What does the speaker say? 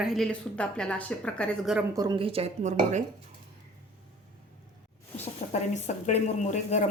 राहिलेले सुद्धा आपल्याला अशा प्रकारेच गरम करून घ्यायचे आहेत मुरमुरे. अशा प्रकारे मी सगळे मुरमुरे गरम.